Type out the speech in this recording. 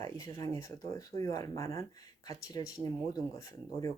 이 세상에서도 소유할 만한 가치를 지닌 모든 것은 노력.